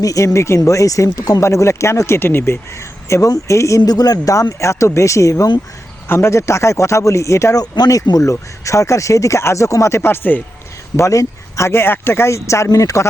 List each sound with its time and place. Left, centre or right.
0.0 s speech: left
0.3 s speech: left
1.4 s speech: left
3.2 s speech: left
6.1 s speech: left
10.0 s speech: left
10.9 s speech: left